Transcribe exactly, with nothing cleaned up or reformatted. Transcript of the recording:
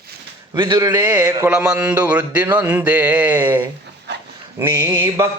విదురుడే కులమందు వృద్ధి నొందే నీ భక్తి.